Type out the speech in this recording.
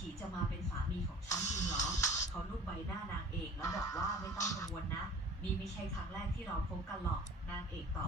จะมาเป็นสามีของฉันจริงเหรอ เขาลูบใบหน้านางเอกแล้วบอกว่าไม่ต้องกังวลนะ นี่ไม่ใช่ครั้งแรกที่เราพบกันหรอก นางเอกตอบ